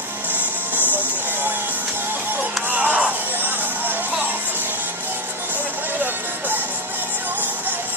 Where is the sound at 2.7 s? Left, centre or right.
Right.